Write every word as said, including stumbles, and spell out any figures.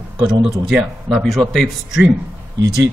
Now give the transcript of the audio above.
各种的组件。那比如说 data stream 以及。